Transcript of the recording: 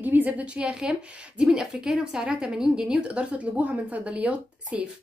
تجيبي زبدة شيا خام، دي من افريكانا وسعرها 80 جنيه، وتقدروا تطلبوها من صيدليات سيف.